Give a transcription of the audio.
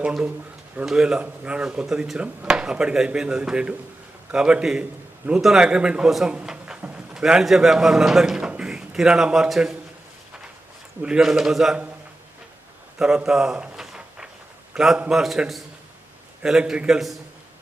11/2004 కొత్తది ఇచ్చినాం, అప్పటికి అయిపోయింది అది డేటు. కాబట్టి నూతన అగ్రిమెంట్ కోసం వాణిజ్య వ్యాపారులందరికీ కిరాణా మార్చెంట్, ఉల్లిగడ్డల బజార్, తర్వాత cloth merchants, electricals,